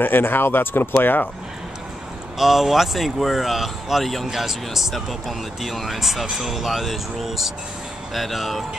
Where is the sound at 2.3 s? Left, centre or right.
Centre.